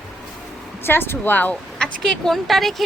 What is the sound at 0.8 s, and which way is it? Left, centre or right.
Speech, left.